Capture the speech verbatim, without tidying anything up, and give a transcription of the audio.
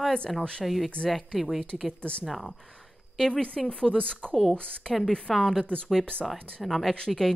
And I'll show you exactly where to get this now. Everything for this course can be found at this website, and I'm actually going